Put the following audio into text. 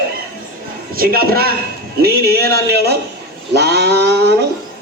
Singapore, ನೀನ್ ಏನನ್ನ ಹೇಳು, ನಾನು.